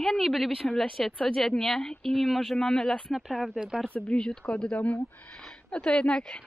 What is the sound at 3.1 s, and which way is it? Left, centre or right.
Speech, centre.